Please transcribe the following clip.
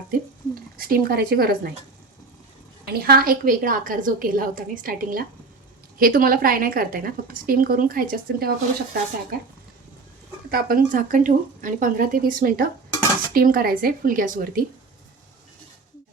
लागतील, स्टीम करायची गरज नाही. आणि हा एक वेगळा आकार जो केला होता मी स्टार्टिंगला, हे तुम्हाला फ्राय नाही करताय ना, फक्त स्टीम करून खायचे असतील तेव्हा करू शकता असा आकार. आता आपण झाकण ठेवू आणि 15 ते 20 मिनटं स्टीम करायचे फुल गॅसवरती.